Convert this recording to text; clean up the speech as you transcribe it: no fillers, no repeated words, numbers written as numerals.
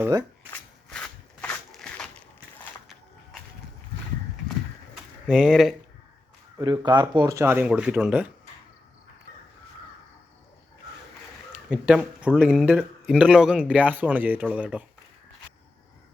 നേരെ ഒരു car porch ആദ്യം കൊടുത്തിട്ടുണ്ട്. മുറ്റം ഫുള്ള് ഇന്റർലോക്കും ഗ്രാസുമാണ് ചെയ്തിട്ടുള്ളത് കേട്ടോ.